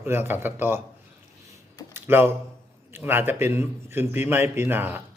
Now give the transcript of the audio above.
เรื่องการตัดต่อ เรา น่าจะเป็นขึ้นปีใหม่ปีหน้า